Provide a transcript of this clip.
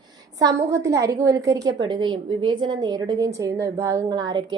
സമൂഹത്തിൽ അരികുവൽക്കരിക്കപ്പെടുകയും വിവേചനം നേരിടുകയും ചെയ്യുന്ന വിഭാഗങ്ങൾ ആരൊക്കെയാണ്?